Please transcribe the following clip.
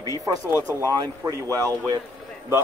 First of all, it's aligned pretty well with the